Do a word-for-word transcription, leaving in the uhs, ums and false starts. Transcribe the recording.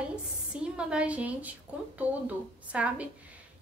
Em cima da gente com tudo, sabe?